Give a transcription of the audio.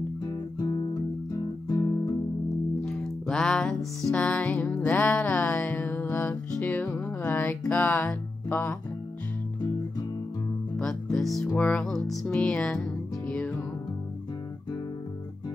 Last time that I loved you, I got botched. But this world's me and you.